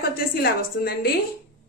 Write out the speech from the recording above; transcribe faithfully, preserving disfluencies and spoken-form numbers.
వచ్చేసి ఇలా వస్తుందండి.